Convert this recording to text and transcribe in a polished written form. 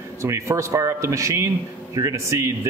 So when you first fire up the machine, you're gonna see